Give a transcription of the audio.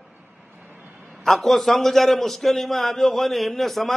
આખો સંઘ જયારે મુશ્કેલીમાં આવ્યો હોય ને એમને.